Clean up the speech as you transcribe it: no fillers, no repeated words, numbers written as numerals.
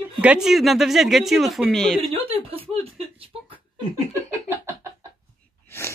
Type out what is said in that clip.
Надо взять, Гатилов умеет. Повернет и посмотрит. Чпок.